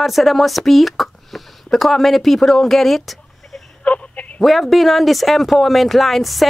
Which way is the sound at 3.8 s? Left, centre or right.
Left.